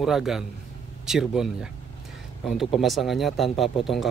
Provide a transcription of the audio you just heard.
Muragan, Cirebon ya. Nah, untuk pemasangannya tanpa potong